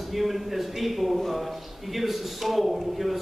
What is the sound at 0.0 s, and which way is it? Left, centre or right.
A man's voice, centre.